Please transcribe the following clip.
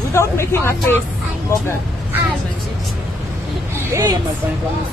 Without making a face, Morgan. Eat.